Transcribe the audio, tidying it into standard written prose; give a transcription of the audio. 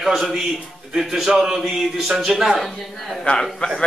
Cosa del tesoro di San Gennaro? No, ma